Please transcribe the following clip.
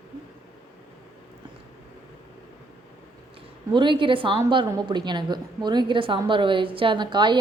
முருங்கைக்கீரை சாம்பார் ரொம்ப பிடிக்கும் எனக்கு. முருங்கைக்கீரை சாம்பார் வச்சா அந்த காய்.